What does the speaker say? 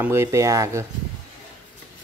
30 PA cơ.